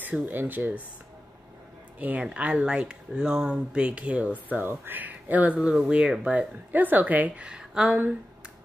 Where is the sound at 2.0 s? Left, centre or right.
Centre.